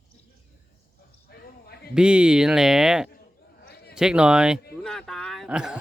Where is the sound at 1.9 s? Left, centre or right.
Centre.